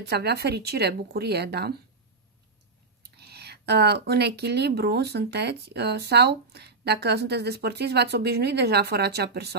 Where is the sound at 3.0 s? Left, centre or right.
Right.